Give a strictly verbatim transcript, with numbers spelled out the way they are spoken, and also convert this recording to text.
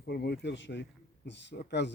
Formuły pierwszej z okazji.